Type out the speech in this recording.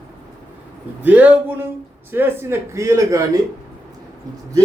దేవుడు చేసిన క్రియలు కానీ.